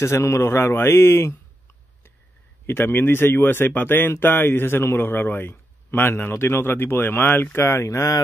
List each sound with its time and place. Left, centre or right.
0.0 s speech: left
2.6 s speech: left